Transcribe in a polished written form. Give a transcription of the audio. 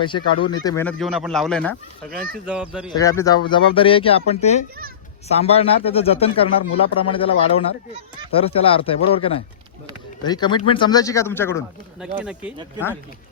पैसे काढून इथे मेहनत घेऊन आपण लावलंय ना, सगळ्यांची जबाबदारी. सगळी आपली जबाबदारी आहे की आपण ते सांभाळणार, त्याचं जतन करणार, मुलाप्रमाणे त्याला वाढवणार, तरच त्याला अर्थ आहे. बरोबर का नाही? तर ही कमिटमेंट समजायची का तुमच्याकडून? नक्की नक्की. हा?